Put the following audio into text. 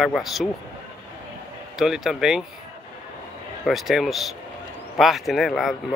Itaguaçu, então ali também nós temos parte, né, lá do